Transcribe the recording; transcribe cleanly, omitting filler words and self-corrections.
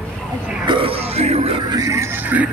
The therapy.